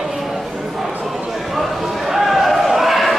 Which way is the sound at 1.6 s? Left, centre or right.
Centre.